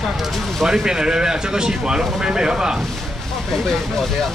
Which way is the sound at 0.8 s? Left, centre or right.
Centre.